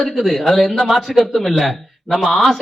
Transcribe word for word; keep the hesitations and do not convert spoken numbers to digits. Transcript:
இருக்குது, அதுல எந்த மாற்று கருத்தும் இல்ல. நம்ம ஆசை.